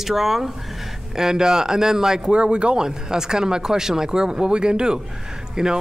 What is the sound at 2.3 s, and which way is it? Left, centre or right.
Speech, right.